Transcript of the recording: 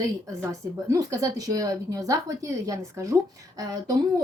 Цей засіб. Ну, сказати, що я від нього в захваті, я не скажу. Тому.